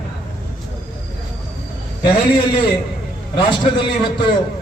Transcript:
ದೆಹಲಿಯಲ್ಲಿ ರಾಷ್ಟ್ರದಲ್ಲಿ ಇವತ್ತು.